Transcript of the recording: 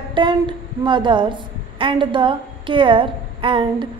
Expectant mothers and the care and.